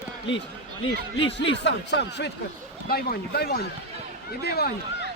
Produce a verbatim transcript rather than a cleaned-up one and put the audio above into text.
Лізь, лізь, лізь, лізь, сам, сам, швидко. Дай Ваню, дай Ваню. Іди, Ваня.